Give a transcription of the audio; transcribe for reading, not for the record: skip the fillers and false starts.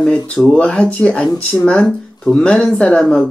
좋아하지 않지만 돈 많은 사람하고